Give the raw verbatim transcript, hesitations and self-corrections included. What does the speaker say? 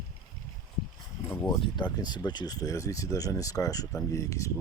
Вот, і так він себе чувствує. Я звідси навіть не скажу, що там є якісь.